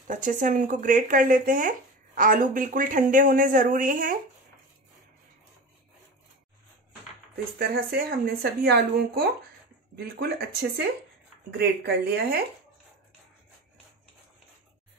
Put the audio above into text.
तो अच्छे से हम इनको ग्रेट कर लेते हैं। आलू बिल्कुल ठंडे होने ज़रूरी हैं। तो इस तरह से हमने सभी आलूओं को बिल्कुल अच्छे से ग्रेट कर लिया है।